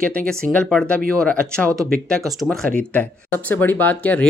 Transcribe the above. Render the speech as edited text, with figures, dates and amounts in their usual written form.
कहते हैं कि सिंगल पर्दा भी हो और अच्छा हो तो बिकता है, कस्टमर खरीदता है। सबसे बड़ी बात क्या, रेट।